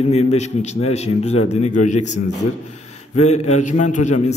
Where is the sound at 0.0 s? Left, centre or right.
Left.